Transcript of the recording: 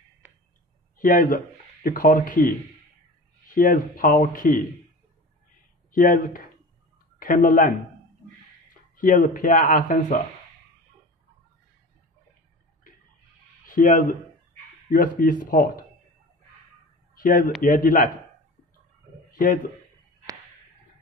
Here is record key. Here is power key. Here is camera lamp. Here is PIR sensor. Here is USB support. Here is LED light. Here is.